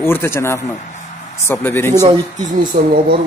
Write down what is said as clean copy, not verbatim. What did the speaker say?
O'rtacha narxni hisoblab beringchi. 2 million 700 ming so'mga olib borib.